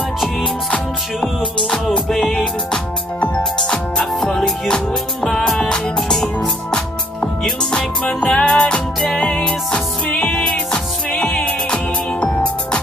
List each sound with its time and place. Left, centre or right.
1.2 s music: centre
8.1 s music: centre
11.1 s music: left